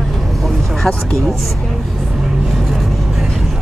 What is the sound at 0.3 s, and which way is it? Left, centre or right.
Vehicle, centre.